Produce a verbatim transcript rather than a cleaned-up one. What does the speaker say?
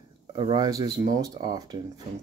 Arises most often from